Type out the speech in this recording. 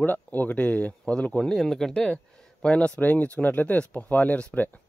కూడా ఒకటి వదులుకోండి. ఎందుకంటే పైన స్ప్రేయింగ్ ఇచ్చుకున్నట్లయితే ఫాలియర్ స్ప్రే.